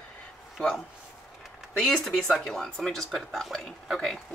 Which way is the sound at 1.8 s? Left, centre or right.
Centre.